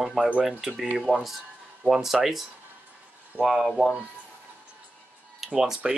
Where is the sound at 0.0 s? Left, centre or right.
Centre.